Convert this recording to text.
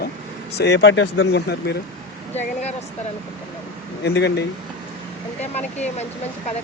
So ఏ party వస్తుంది అనుకుంటున్నారు మీరు? జగన్ గారు వస్తారు అనుకుంటున్నాను. ఎందుకండి? అంటే మనకి మంచి మంచి పథకాలు.